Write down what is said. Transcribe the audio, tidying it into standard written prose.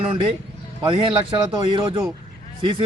నుండి 15 లక్షలతో ఈరోజు సీసీ.